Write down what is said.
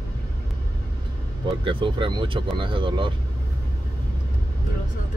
Porque sufre mucho con ese dolor. Los otros.